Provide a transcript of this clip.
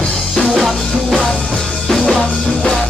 ชูวับชูวับชูวับชูวับ